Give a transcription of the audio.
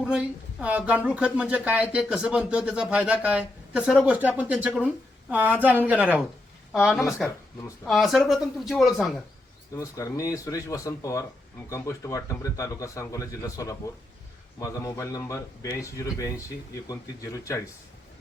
पूर्ण गांडूळ खत म्हणजे काय, ते कसं बनतं, त्याचा फायदा काय, त्या सर्व गोष्टी आपण त्यांच्याकडून जाणून घेणार आहोत. नमस्कार. नमस्कार. सर्वप्रथम तुमची ओळख सांगा. नमस्कार, मी सुरेश वसंत पवार, मुक्काम पोस्ट वाटंबरे, तालुका सांगोला, जिल्हा सोलापूर. माझा मोबाईल नंबर 8208229040.